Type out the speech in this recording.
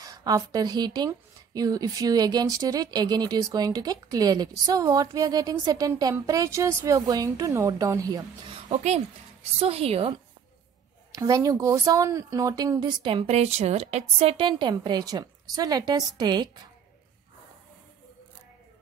After heating, if you again stir it, again it is going to get clear liquid. So what we are getting, certain temperatures we are going to note down here. Okay, so here when you goes on noting this temperature at certain temperature, so let us take